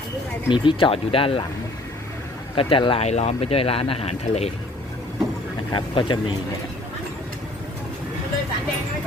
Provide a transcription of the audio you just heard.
มีที่จอดอยู่ด้านหลัง ก็จะลายล้อมไปด้วยร้านอาหารทะเล นะครับ ก็จะมีเนี่ย